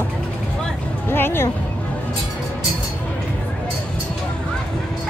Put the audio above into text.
What? Behind you.